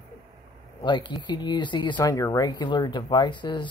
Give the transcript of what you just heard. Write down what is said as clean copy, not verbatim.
Like, you could use these on your regular devices.